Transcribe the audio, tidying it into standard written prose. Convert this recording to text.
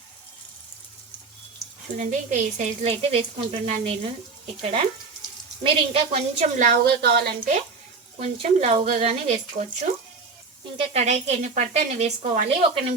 చూడండి, ఇంకా ఈ సైజులో అయితే వేసుకుంటున్నాను నేను ఇక్కడ. మీరు ఇంకా కొంచెం లావుగా కావాలంటే కొంచెం లావుగా కానీ వేసుకోవచ్చు. ఇంకా కడాయికి ఎన్ని పడితే అన్ని వేసుకోవాలి. ఒక నిమిషం.